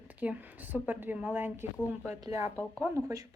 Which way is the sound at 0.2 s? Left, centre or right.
Centre.